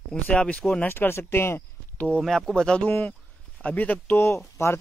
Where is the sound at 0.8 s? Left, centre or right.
Left.